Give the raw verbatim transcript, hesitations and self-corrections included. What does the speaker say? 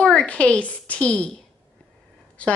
Lowercase t. So